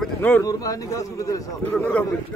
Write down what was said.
Nuur.